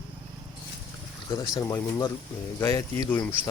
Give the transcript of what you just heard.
Arkadaşlar maymunlar gayet iyi doymuşlar.